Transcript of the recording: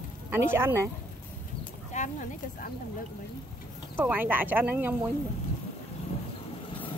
អានេះឆ្អិនណា ឆ្អិនអានេះក៏ស្អិនតែលើកមិញ ពួកឯងដាក់ឆ្អិនហ្នឹងខ្ញុំមួយ។